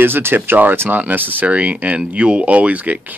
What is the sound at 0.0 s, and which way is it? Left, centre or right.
Speech, right.